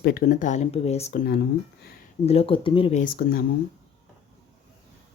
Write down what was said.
పెట్టుకున్న తాలింపు వేసుకున్నాను. ఇందులో కొత్తిమీర వేసుకుందాము.